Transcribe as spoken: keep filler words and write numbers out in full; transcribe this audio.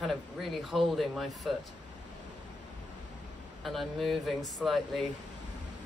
Kind of really holding my foot, and I'm moving slightly.